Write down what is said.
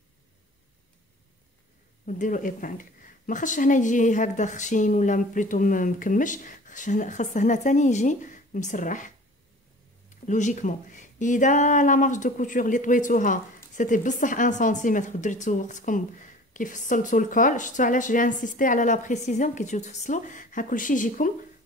وديروا épingle. ما خصش هنا يجي هكذا خشين ولا plutôt مكمش، خاص هنا تاني يجي مسرح logiquement. إذا la marge de couture اللي طويتوها c'était بصح 1 سنتيمتر ودرتو وقتكم كي فصلتو ال col، شفتوا علاش j'ai insisté على la précision كي تجيو تفصلوا ها كلشي يجيكم.